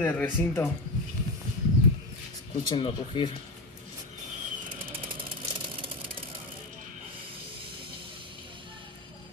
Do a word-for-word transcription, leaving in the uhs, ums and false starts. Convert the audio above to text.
De recinto. Escúchenlo rugir.